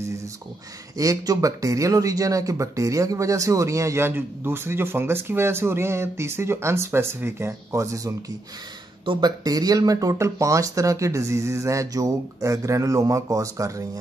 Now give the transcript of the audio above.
Disease को। एक जो बैक्टीरियल ओरिजिन है कि बैक्टीरिया की वजह से हो रही हैं, या जो दूसरी जो फंगस की वजह से हो रही हैं, या तीसरी जो अनस्पेसिफिक हैं कॉजेज़ उनकी। तो बैक्टीरियल में टोटल 5 तरह की डिजीज़ हैं जो ग्रेनुलोमा कॉज कर रही हैं।